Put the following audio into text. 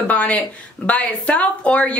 The bonnet by itself, or you